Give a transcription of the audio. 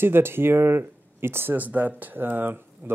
See that here it says that the